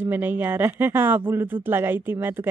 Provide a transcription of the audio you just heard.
में नहीं आ रहा है। हाँ, ब्लूटूथ लगाई थी मैं तो।